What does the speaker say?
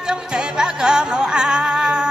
Chong chai ba gơm lo a.